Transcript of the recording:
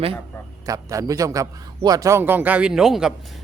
ไหม ครับครับ ครับท่านผู้ชมครับวัวทองกองกาวินนงครับ